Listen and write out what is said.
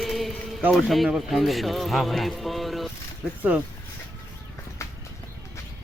কারোর সামনে আবার খান যাবে না। হ্যাঁ। দেখছো?